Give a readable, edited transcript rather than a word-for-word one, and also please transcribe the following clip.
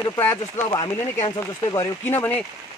प्रायः जस्तो अब हामीले नै क्यान्सल जस्तै गऱ्यौँ, किनभने।